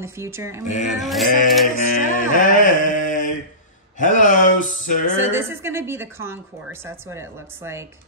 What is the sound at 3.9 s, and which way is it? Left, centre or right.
Speech, left.